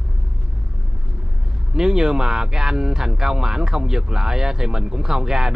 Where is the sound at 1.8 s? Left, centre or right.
Centre.